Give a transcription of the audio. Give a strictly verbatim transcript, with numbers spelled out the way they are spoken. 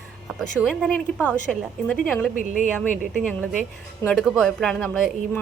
അപ്പോൾ ഷൂ എന്തായാലും എനിക്കിപ്പോൾ ആവശ്യമില്ല. എന്നിട്ട് ഞങ്ങൾ ബില്ല് ചെയ്യാൻ വേണ്ടിയിട്ട് ഞങ്ങളിതേ ഇങ്ങോട്ടേക്ക് പോയപ്പോഴാണ് നമ്മൾ ഈ.